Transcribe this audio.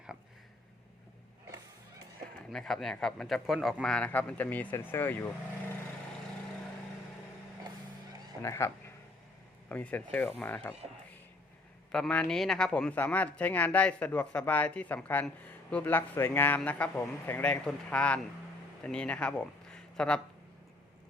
ครับ เห็นไหมครับเนี่ยครับมันจะพ่นออกมานะครับ มันจะมีเซ็นเซอร์อยู่ นะครับ ก็มีเซ็นเซอร์ออกมานะครับ ประมาณนี้นะครับผมสามารถใช้งานได้สะดวกสบายที่สำคัญรูปลักษณ์สวยงามนะครับ ผมแข็งแรงทนทานตัวนี้นะครับผมสำหรับ